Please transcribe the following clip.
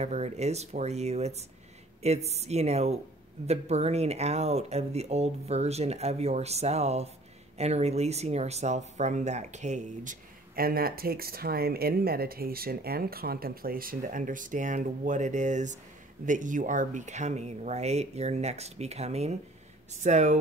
Whatever it is for you, it's, you know, the burning out of the old version of yourself and releasing yourself from that cage. And that takes time in meditation and contemplation to understand what it is that you are becoming, right? Your next becoming. So